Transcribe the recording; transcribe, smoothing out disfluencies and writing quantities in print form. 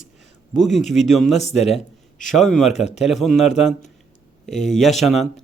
Bugünkü videomda sizlere Xiaomi marka telefonlardan yaşanan